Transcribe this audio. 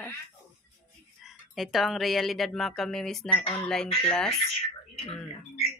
Ito ang realidad, mga kamimis, ng online class.